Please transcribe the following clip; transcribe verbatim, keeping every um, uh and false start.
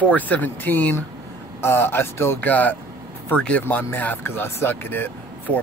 four seventeen. Uh, I still got, forgive my math because I suck at it, four.